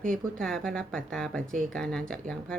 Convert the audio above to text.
Sabbe buddhā balappattā, paccekānañca yaṃ balaṃ,